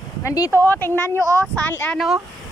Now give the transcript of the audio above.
Nandito oh, tingnan nyo oh, sa ano.